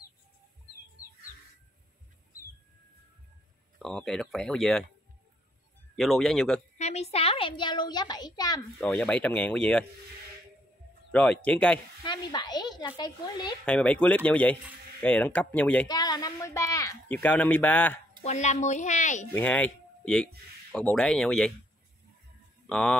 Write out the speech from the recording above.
Đó, cây rất khỏe quý vị ơi. Giao lưu giá nhiêu cưng? 26 này em giao lưu giá 700. Rồi giá 700 ngàn quý vị ơi. Rồi chuyển cây. 27 là cây cuối clip. 27 cuối clip nha quý vị. Cây này đẳng cấp nha quý vị. Cao là 53. Chiều cao 53. Hoành là 12. 12 quý vị. Còn bộ đế nha quý vị. Đó.